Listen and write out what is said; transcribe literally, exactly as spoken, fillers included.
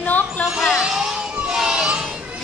นกแล้วค่ะ